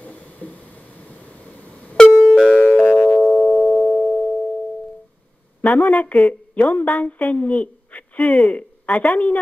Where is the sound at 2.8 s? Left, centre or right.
Left.